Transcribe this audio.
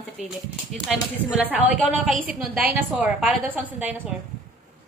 Si Philip. Dito tayo magsisimula sa, oh, ikaw na nakaisip nun, dinosaur. Para daw sounds ng dinosaur.